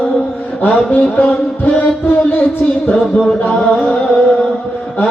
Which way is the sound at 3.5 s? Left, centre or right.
Left.